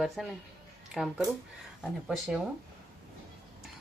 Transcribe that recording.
છે ને કામ કરું અને પછી હું.